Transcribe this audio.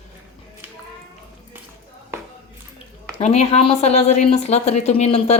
आणि हा मसाला जरी नसला तरी तुम्ही नंतर